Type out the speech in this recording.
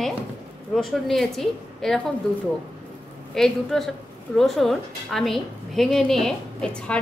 রসুন নিয়েছি এরকম দুটো, এই দুটো রসুন আমি ভেঙে নিয়ে এই।